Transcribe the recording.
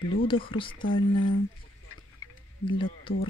Блюдо хрустальное для торта.